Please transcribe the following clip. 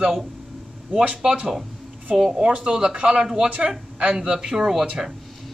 The wash bottle for also the colored water and the pure water.